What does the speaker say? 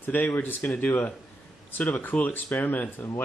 Today we're just going to do a sort of a cool experiment on what